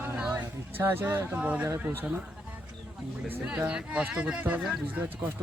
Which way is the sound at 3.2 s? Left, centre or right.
Right.